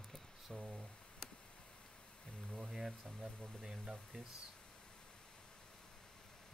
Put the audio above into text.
Okay, so we'll go here somewhere, go to the end of this.